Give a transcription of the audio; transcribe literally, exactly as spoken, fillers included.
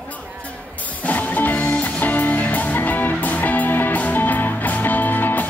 (no speech)